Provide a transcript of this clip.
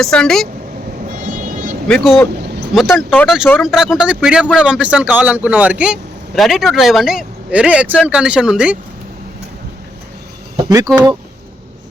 Yes అండి. మీకు మొత్తం total showroom track ఉంటుంది. పీడిఎఫ్ కూడా పంపిస్తాను కావాలనుకున్న వారికి. Ready to drive అండి. Very excellent condition ఉంది మీకు.